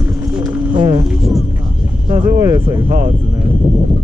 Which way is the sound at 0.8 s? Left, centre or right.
Centre.